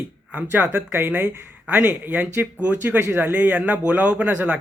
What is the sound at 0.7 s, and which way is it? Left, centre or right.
Speech, right.